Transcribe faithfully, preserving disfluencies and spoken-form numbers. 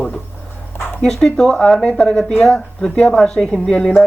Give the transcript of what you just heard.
ಇಷ್ಟಿತ್ತು ಆರನೇ ತರಗತಿಯ ತೃತೀಯ ಭಾಷೆ ಹಿಂದಿಯಲ್ಲಿನ.